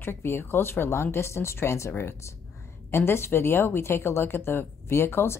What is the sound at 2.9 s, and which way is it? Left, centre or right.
A woman's voice, left.